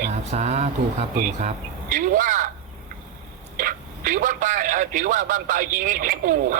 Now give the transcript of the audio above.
ครับสาธุครับปู่ครับ ถือว่าบั้นปลายชีวิตของปู่